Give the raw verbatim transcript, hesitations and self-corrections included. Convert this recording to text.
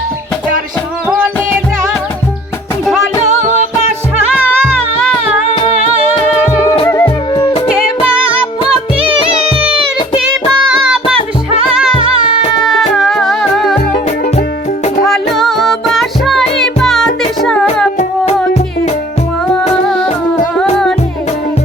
যার সনে যা ভালোবাসা, কে বা ফকির কে বা বাদশা, ভালোবাসাই বাদশা ফকির মানে।